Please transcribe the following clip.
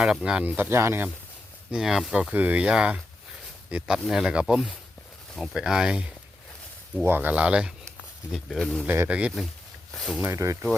รับงานตัดหญ้านี่ครับ นี่ครับก็คือหญ้า ที่ตัดเนี่ยแหละครับผม เอาไปอาย วัวกันแล้วเลย นี่เดินเลยตะกี้หนึ่ง ตรงในโดยทั่ว